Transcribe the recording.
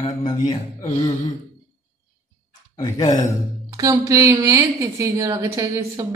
Mamma mia. Complimenti signora che c'hai questo.